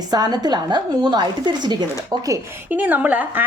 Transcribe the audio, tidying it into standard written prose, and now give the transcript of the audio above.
അടിസ്ഥാനത്തിലാണ് മൂന്നായിട്ട് തിരിച്ചിരിക്കുന്നത്. ഓക്കെ, ഇനി നമ്മൾ